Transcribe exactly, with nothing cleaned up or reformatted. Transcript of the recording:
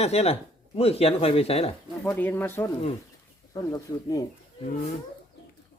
เสียล่ะมือเขียนคอยไปใช้ล่ะ มาพอดีมาส้น อืม ส้นกับสูตรนี่ อืม